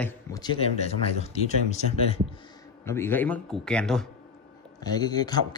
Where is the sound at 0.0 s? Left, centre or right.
Centre.